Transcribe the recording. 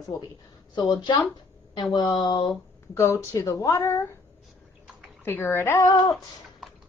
Will be. So we'll jump and we'll go to the water, figure it out.